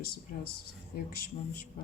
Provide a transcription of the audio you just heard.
Burası biraz yakışmamış.